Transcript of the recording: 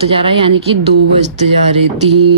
जा रहा है, यानी कि 2 बजते जा रहे, 3।